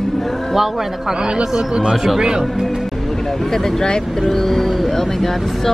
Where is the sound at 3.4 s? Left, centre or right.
Centre.